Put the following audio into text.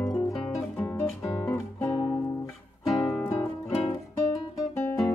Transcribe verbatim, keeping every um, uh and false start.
(no speech)